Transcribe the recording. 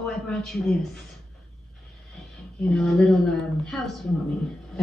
Oh, I brought you this. You know, a little housewarming.